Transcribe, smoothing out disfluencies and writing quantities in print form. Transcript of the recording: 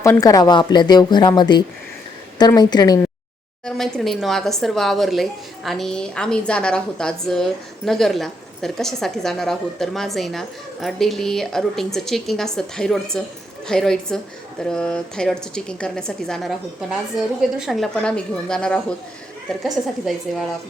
पण करावा आपल्या देवघरामध्ये. तर मैत्रिणींनो, आता सर्व आवरलं आहे आणि आम्ही जाणार आहोत आज नगरला. तर कशासाठी जाणार आहोत? तर माझं आहे ना डेली रुटीनचं चेकिंग असतं थायरॉईडचं. तर थायरॉईडचं चेकिंग करण्यासाठी जाणार आहोत. पण आज रुगेदृशांगला पण आम्ही घेऊन जाणार आहोत. तर कशासाठी जायचं आहे बाळा?